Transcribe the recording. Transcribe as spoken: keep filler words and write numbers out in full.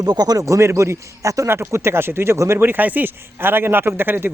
কখনো ঘুমের বড়ি, এত নাটক কোত্থেকে আসে? তুই যে ঘুমের বড়ি খাইছিস, এর আগে নাটক দেখালে তুই।